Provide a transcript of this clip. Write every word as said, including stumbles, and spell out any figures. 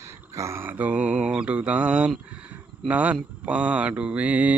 காதோடுதான் நான் பாடுவேன்.